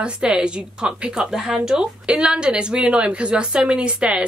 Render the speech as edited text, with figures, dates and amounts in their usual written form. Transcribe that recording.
Downstairs, you can't pick up the handle. In London, it's really annoying because we have so many stairs.